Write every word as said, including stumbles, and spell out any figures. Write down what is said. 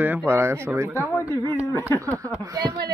Para eso, ¿viste? Está muy difícil.